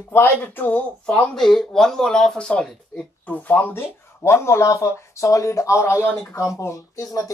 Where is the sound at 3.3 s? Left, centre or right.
Left.